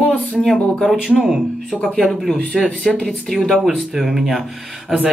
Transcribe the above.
Волосы не было, короче, ну, все как я люблю, все 33 удовольствия у меня за